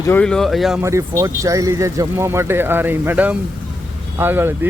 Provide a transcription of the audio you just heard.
જોઈ લો, અહીંયા અમારી ફોજ ચાલી છે જમવા માટે. આ રહી મેડમ, આગળ.